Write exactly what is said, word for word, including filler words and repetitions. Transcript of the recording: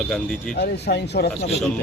গান্ধীজির আজকে জন্ম।